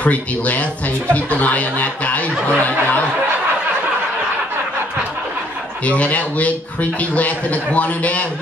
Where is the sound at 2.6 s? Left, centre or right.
Left.